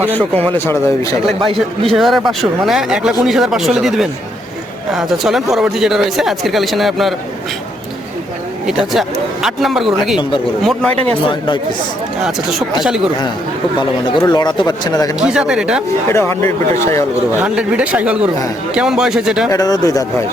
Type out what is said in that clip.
500 কম হলে ছাড়া যাবে 20,000। 1,20,500, মানে 1,19,500 হলে দিয়ে দিবেন। আচ্ছা চলেন পরবর্তী যেটা রয়েছে আজকের কালেকশনে আপনার, এটা হচ্ছে 8 নাম্বার গরু নাকি? নম্বর গরু। মোট 9টা নিয়ে আসছেন? 9 পিস। আচ্ছা আচ্ছা, শক্তিশালী গরু। হ্যাঁ, খুব ভালো মানে গরু, লড়াতে পারছে না দেখেন। কি জাতের এটা? এটা 100 মিটার সাইওয়াল গরু ভাই। 100 মিটার সাইওয়াল গরু। হ্যাঁ। কেমন বয়স হয়েছে এটা? এটারও 2 দাঁত ভাই।